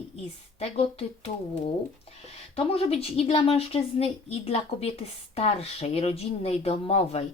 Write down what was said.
I z tego tytułu to może być i dla mężczyzny, i dla kobiety starszej, rodzinnej, domowej.